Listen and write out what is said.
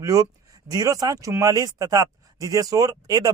W 0744 તથા GJ 16 AW.